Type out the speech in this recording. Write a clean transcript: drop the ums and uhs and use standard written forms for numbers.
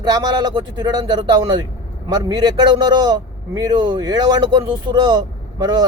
గ్రామాలకు వచ్చి తిరగడం జరుగుతూ ఉన్నది. మరి మీరు ఎక్కడ ఉన్నారో, మీరు ఏడ వండుకొని చూస్తున్నారో మరి.